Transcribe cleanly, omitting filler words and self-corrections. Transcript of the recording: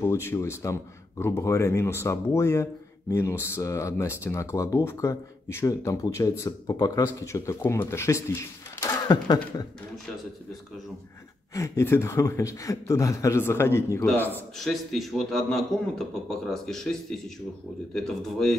Получилось там, грубо говоря, минус обои, минус одна стена кладовка. Еще там получается по покраске что-то комната 6 тысяч. Ну, сейчас я тебе скажу. И ты думаешь, туда даже заходить не хочется. Да, 6 тысяч. Вот одна комната по покраске 6 тысяч выходит. Это вдвое.